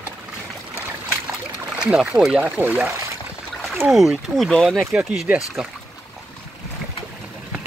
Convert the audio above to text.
Na, folyjál, folyjál. Úgy van neki a kis deszka.